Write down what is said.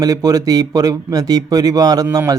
തമ്മിലിപ്പോൾ ഒരു തീപ്പൊരി പാറുന്ന.